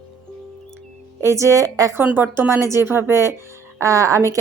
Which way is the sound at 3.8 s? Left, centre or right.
Right.